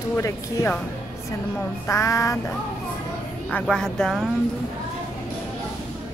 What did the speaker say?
Aqui, ó, sendo montada, aguardando.